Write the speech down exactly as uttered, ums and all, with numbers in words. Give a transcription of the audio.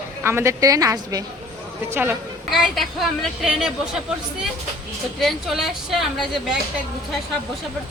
আমাদের ট্রেন আসবে। তো চলো গাইস, দেখো আমরা ট্রেনে বসে পড়ছি। তো ট্রেন চলে আসছে, আমরা যে ব্যাগ ট্যাগ গুছায় সব বসে পড়ছি।